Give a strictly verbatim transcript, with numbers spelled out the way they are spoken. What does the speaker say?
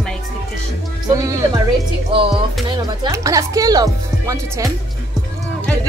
My expectation. So we give them a rating of nine over ten. On a scale of one to ten. I